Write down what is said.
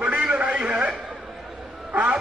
बड़ी लड़ाई है। आप।